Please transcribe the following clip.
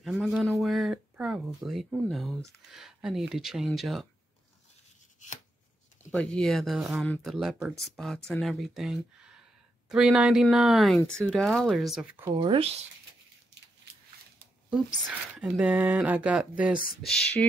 Am I gonna wear it? Probably. Who knows? I need to change up. But yeah, the leopard spots and everything. $3.99, $2, of course. Oops. And then I got this shoe.